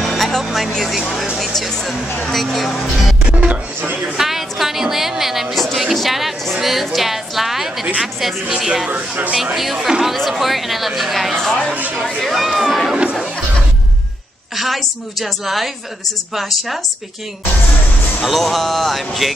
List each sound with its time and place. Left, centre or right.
0.0 s music: centre
0.8 s a woman's voice: centre
3.3 s music: right
4.2 s a woman's voice: centre
8.9 s speech: right
9.6 s a woman's voice: centre
11.4 s speech: centre
11.7 s speech: right
12.2 s a woman's voice: centre
14.6 s a woman's voice: centre
18.2 s a woman's voice: centre